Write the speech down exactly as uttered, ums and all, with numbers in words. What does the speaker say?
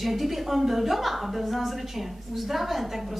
Že kdyby on byl doma a byl zázračně uzdraven, tak prostě.